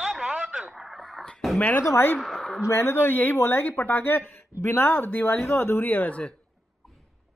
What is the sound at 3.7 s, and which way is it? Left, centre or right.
Speech, left.